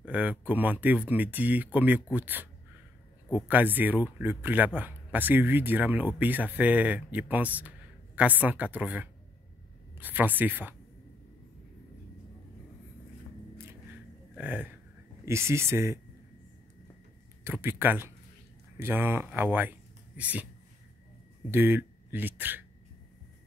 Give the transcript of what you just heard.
Commentez, vous me dites combien coûte Coca Zéro, le prix là-bas. Parce que 8 dirhams au pays, ça fait, je pense, 480 francs CFA. Ici, c'est tropical, genre Hawaï, ici, 2 litres.